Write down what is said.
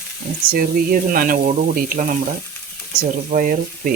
ചെറിയൊരു നനവോട് കൂടിയിട്ടുള്ള നമ്മുടെ ചെറുപയർ.